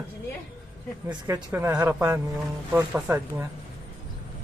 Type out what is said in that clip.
Engineer? Ni-sketch ko na harapan yung front facade niya.